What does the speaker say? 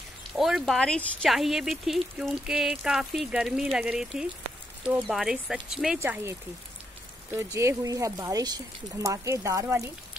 और बारिश चाहिए भी थी क्योंकि काफ़ी गर्मी लग रही थी, तो बारिश सच में चाहिए थी। तो ये हुई है बारिश धमाकेदार वाली।